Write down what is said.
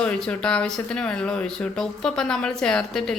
ഒഴിച്ചു കേട്ടോ, ആവശ്യത്തിന് വെള്ളം ഒഴിച്ചു കേട്ടോ. ഉപ്പിപ്പം നമ്മൾ ചേർത്തിട്ടില്ല.